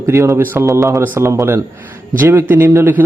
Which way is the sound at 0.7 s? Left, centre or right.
Right.